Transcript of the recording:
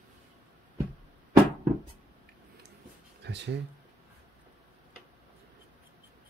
다시.